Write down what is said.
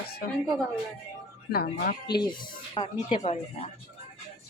আমি কোকা-কোলা। না মা, প্লিজ, নিতে পারি না।